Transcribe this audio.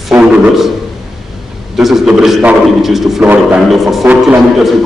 Four rivers. This is the Vrishabhavati, which used to flow out of Bangalore for 4 kilometers. You